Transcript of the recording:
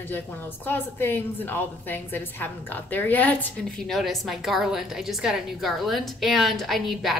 Do like one of those closet things and all the things. I just haven't got there yet. And if you notice my garland, I just got a new garland and I need batteries.